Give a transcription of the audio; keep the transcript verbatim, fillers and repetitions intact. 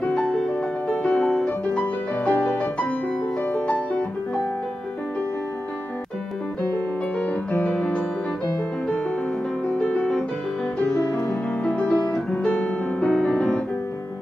(no speech)